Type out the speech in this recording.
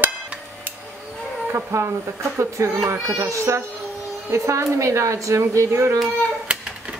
Kapağını da kapatıyorum arkadaşlar. Efendim Ela'cığım, geliyorum.